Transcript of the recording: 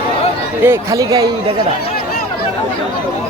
এ খালি গাই ডাকাটা।